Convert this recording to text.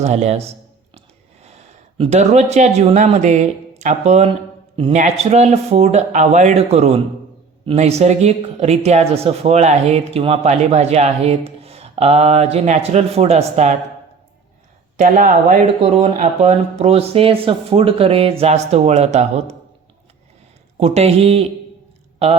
झाल्यास दररोजच्या जीवनामध्ये आपण natural food avoid करून नैसर्गिकरित्या जसं फळ आहेत किंवा पालेभाज्या आहेत, जे नॅचरल फूड असतात त्याला अवॉइड करून आपण प्रोसेस फूडकडे जास्त वळत आहोत. कुठेही.